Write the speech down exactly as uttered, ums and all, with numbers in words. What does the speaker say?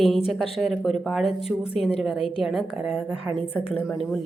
തേനീച്ച കർഷകരൊക്കെ ഒരുപാട് ചൂസ് ചെയ്യുന്നൊരു വെറൈറ്റിയാണ് ഹണിസക്കിൾ, മണിമുല്ല.